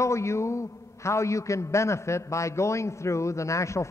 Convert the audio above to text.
You how you can benefit by going through the National